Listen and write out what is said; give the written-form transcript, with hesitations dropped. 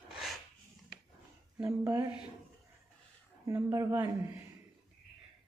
Number 1.